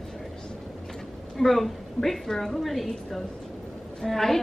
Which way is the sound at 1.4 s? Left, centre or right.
Centre.